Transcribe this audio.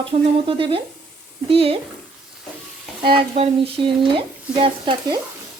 পছন্দ মতো দেবেন। দিয়ে একবার মিশিয়ে নিয়ে গ্যাসটাকে